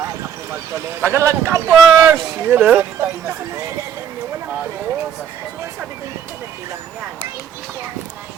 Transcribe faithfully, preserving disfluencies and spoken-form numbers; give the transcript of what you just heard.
Tagal lang campers! Yun oh. Pagkita ko ng L L M niyo, walang cross. So sabi ko, hindi ko nagbilang yan.